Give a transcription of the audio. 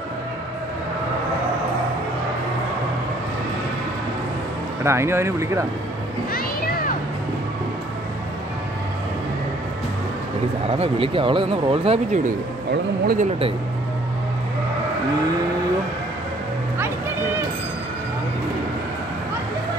എടാ അതിന് വിളിക്കടാ. എടി സാറാമ്മ വിളിക്കുക, അവളെ ഒന്ന് പ്രോത്സാഹിപ്പിച്ചു വിട്, അവളൊന്ന് മോളിൽ ചെല്ലട്ടെ. അയ്യോ.